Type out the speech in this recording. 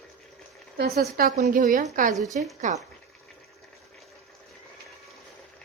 तसंच टाकून घेऊया काजूचे काप.